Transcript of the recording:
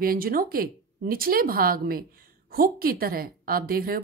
व्यंजनों के निचले भाग में हुक की तरह, आप देख रहे हो।